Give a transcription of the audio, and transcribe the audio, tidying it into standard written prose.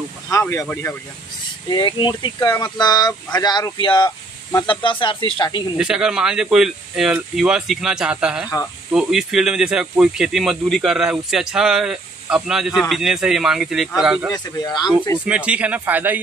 हाँ भैया, बढ़िया बढ़िया। एक मूर्ति का मतलब 1000 रुपया, मतलब 10,000 से स्टार्टिंग है। जैसे अगर मान लीजिए कोई युवा सीखना चाहता है, हाँ। तो इस फील्ड में जैसे कोई खेती मजदूरी कर रहा है, उससे अच्छा अपना जैसे बिजनेस है ये मान के चलिए एक प्रकार का, बिजनेस है भैया, आराम से तो उसमें ठीक है ना, फायदा ही।